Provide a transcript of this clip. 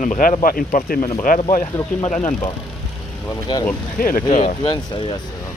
المغاربة، une partie من المغاربة يحضروا كيما العنانبه. المغاربة. نحكي لك. هي توانسة ياسر.